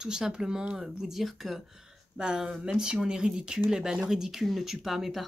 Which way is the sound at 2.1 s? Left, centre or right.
Centre.